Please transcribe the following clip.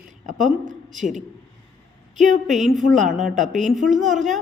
അപ്പം ശരിക്കും പെയിൻഫുള്ളാണ് കേട്ടോ. പെയിൻഫുൾ എന്ന് പറഞ്ഞാൽ.